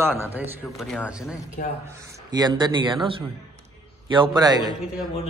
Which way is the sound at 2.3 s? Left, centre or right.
Centre.